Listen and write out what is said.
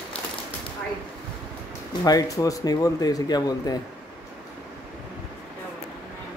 White sauce नहीं बोलते इसे, क्या बोलते हैं?